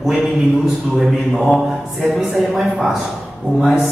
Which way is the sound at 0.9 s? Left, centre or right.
Centre.